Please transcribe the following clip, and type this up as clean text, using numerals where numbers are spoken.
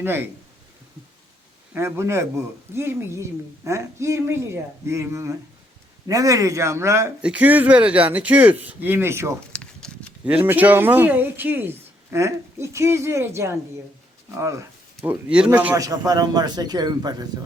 Ne? He, bu ne bu? 20 20. He? 20 lira. 20 mi? Ne vereceğim la? 200 vereceksin 200. 20 çok. 20 çok mu? 200 diyor 200. He? 200 vereceğim diyor. Allah. Bu 20 Bundan başka param varsa ki evin parası.